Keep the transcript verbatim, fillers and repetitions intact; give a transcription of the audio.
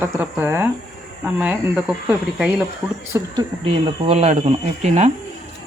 திறக்கிறப்ப நம்ம இந்த கொப்பை இப்படி கையில் பிடிச்சிக்கிட்டு இப்படி இந்த பூவெல்லாம் எடுக்கணும். எப்படின்னா.